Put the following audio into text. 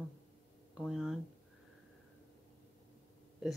Going on. This